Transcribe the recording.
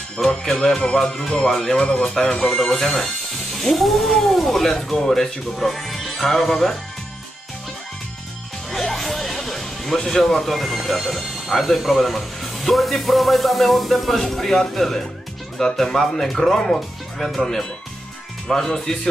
Брок ќе дојде по оваа друго, али нема да го оставиме Брок да го земе. Уху, let's go, реши го Брок. Кај е ова, бе? Имаш ли желба да те отепам, пријателе? Ајде, дој, пробај да ме. Дојди, пробај да ме отепаш, пријателе. Да те мавне гром од ведро небо. Важно си.